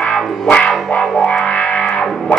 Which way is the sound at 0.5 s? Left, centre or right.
Centre.